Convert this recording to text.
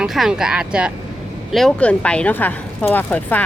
างครั้งก็อาจจะ เร็วเกินไปเนาะค่ะ เพราะว่าข่อยฟ้าว